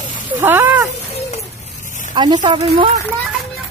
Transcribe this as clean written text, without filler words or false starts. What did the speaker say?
Ha? Ano sabi mo?